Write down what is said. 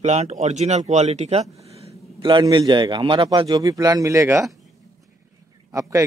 Plant original quality का plant मिल जाएगा। हमारा पास जो भी प्लांट मिलेगा आपका।